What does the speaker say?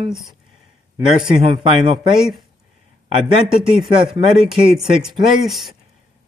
Nursing home final faith, identity theft Medicaid takes place.